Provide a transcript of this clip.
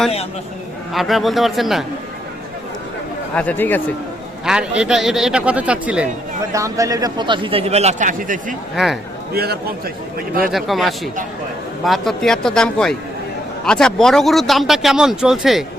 আপনারা বলতে পারছেন না? আচ্ছা ঠিক আছে। আর এটা এটা এটা কত চাচ্ছিলেন? দাম তাইলে এটা 85 চাইছি ভাই, লাস্টে 80 চাইছি। হ্যাঁ। 2000 কম চাইছি। 2000 কম 80, 72 73 দাম কয়। আচ্ছা, বড় গরুর দামটা কেমন চলছে?